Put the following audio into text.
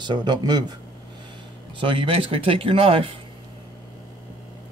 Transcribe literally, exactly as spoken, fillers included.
So it don't move. So you basically take your knife.